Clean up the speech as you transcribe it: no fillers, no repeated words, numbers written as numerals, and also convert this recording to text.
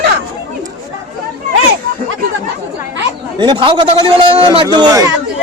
এনে ফাও কথা বলি বলে মার দেবো।